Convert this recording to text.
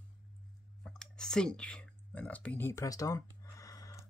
Cinch, and that's been heat pressed on.